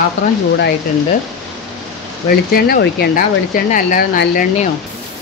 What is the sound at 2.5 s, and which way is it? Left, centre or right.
Speech, left.